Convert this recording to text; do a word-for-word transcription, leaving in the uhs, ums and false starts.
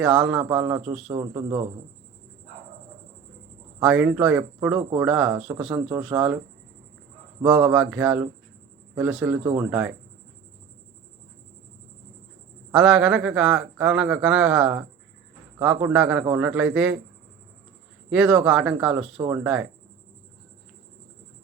ఆలనా పాలనా చూస్తూ ఉంటుందో ఆ ఇంట్లో ఎప్పుడూ కూడా సుఖ సంతోషాలు, భోగభాగ్యాలు విలసిల్లుతూ ఉంటాయి. అలా కనుక కనుక కనుక కాకుండా కనుక ఉన్నట్లయితే ఏదో ఒక ఆటంకాలు వస్తూ ఉంటాయి.